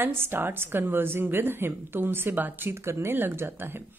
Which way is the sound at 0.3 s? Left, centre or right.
Right.